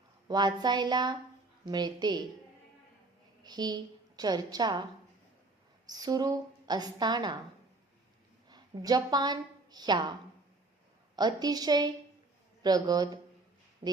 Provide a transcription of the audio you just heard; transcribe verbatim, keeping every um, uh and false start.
वाचायला मिळते. ही चर्चा सुरू असताना जपान ह्या अतिशय प्रगत.